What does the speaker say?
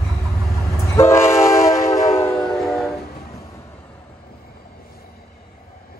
(no speech)